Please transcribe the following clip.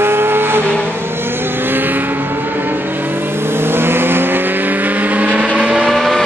(no speech)